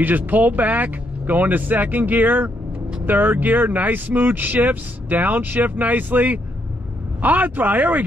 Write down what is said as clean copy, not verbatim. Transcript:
You just pull back, go into second gear, third gear, nice smooth shifts, downshift nicely. On throttle, here we